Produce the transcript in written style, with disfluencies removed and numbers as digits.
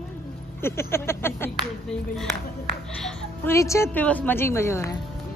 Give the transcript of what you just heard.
पूरी छत पे बस मजे ही मजे हो रहे हैं।